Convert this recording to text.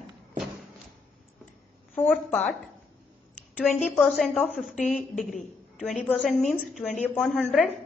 Fourth part, 20% of 50 degree. 20% means 20 upon 100.